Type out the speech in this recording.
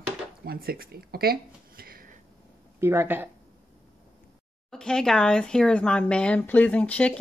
160, okay? Be right back. Okay, guys, here is my man-pleasing chicken.